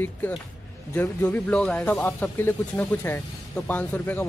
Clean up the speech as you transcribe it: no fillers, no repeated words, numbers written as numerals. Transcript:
जो भी ब्लॉग आएगा आप सबके लिए कुछ ना कुछ है। तो 500 रुपये का।